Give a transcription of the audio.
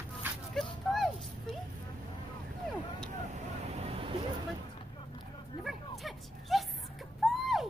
Good boy. Squeak. Come here. Give your foot. Never touch. Yes, good boy.